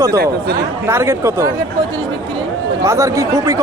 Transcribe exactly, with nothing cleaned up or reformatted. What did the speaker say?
কত টার্গেট? কত বাজার কি খুবই?